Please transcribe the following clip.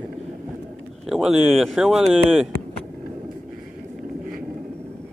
Achei um ali, achei um ali.